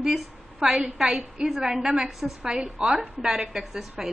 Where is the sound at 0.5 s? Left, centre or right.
Centre.